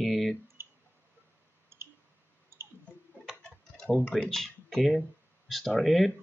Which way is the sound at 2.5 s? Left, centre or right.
Right.